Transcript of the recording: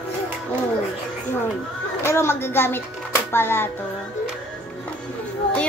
Yun. Pero magagamit ko pala to. Ito.